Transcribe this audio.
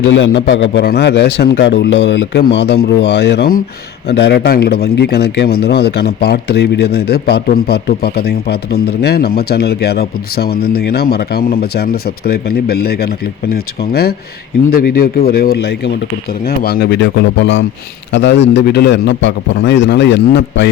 இதில் என்ன பார்க்க போகிறோன்னா, ரேஷன் கார்டு உள்ளவர்களுக்கு மாதம் ரூ. 1000 டைரெக்டாக எங்களோட வங்கி கணக்கே வந்துடும். அதுக்கான பார்ட் 3 வீடியோ தான் இது. பார்ட் 1, பார்ட் 2 பார்க்காதீங்க, பார்த்துட்டு வந்துருங்க. நம்ம சேனலுக்கு யாராவது புதுசாக வந்திருந்தீங்கன்னா மறக்காமல் நம்ம சேனலை சப்ஸ்கிரைப் பண்ணி பெல் ஐக்கானை கிளிக் பண்ணி வச்சுக்கோங்க. இந்த வீடியோக்கு ஒரே ஒரு லைக்கை மட்டும் கொடுத்துருங்க. வாங்க வீடியோக்குள்ளே போகலாம். அதாவது இந்த வீடியோவில் என்ன பார்க்க போகிறோன்னா, இதனால் என்ன பயன்?